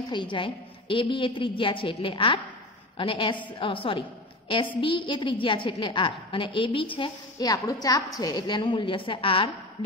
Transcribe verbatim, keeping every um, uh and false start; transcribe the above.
થઈ જાય એ બી એ ત્રિજ્યા છે એટલે આર અને S sorry S B A ત્રિજ્યા છે એટલે આર અને એ બી છે એ આપણો ચાપ છે એટલે એનું મૂલ્ય છે આર.